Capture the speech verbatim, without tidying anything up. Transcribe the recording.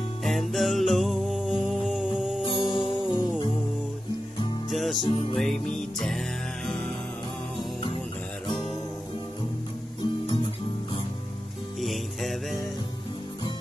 And the load doesn't weigh me down at all. He ain't heavy.